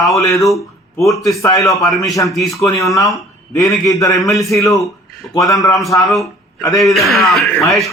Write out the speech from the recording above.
లేదు, పూర్తి స్థాయిలో పర్మిషన్ తీసుకొని ఉన్నాం. దీనికి ఇద్దరు ఎమ్మెల్సీలు కోదండరామ్ సారు, అదేవిధంగా మహేష్.